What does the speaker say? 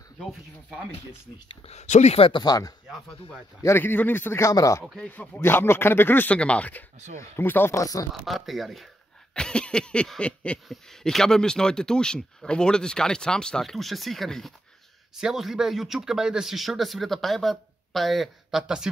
Ich hoffe, ich verfahre mich jetzt nicht. Soll ich weiterfahren? Ja, fahr du weiter. Erich, übernimmst du die Kamera? Okay, ich verfahre. Wir haben noch keine Begrüßung gemacht. Ach so. Du musst aufpassen. Warte, Erich. Ich glaube, wir müssen heute duschen, obwohl das ist gar nicht Samstag. Ich dusche sicher nicht. Servus, liebe YouTube-Gemeinde, es ist schön, dass ihr wieder dabei wart, dass ihr